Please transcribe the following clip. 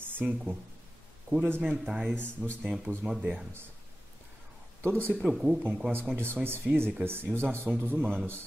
5. Curas mentais nos tempos modernos. Todos se preocupam com as condições físicas e os assuntos humanos.